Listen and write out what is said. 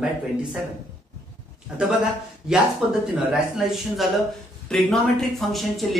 By 27. आता बघा, याच पद्धतीनं रॅशनलायझेशन झालं. ट्रिग्नॉमेट्रिक फंक्शनचे.